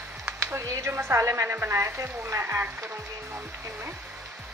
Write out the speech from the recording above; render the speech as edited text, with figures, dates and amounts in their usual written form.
तो ये जो मसाले मैंने बनाए थे वो मैं ऐड करूँगी इनमें।